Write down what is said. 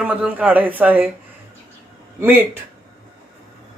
मधून काढायचं आहे. मीठ.